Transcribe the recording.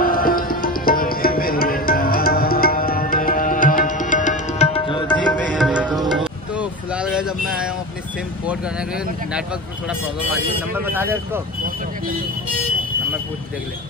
तो फिलहाल गाइस अब मैं आया हूँ अपनी सिम पोर्ट करने के लिए। नेटवर्क में थोड़ा प्रॉब्लम आ रही है। नंबर बता दे उसको, नंबर पूछ देख ले।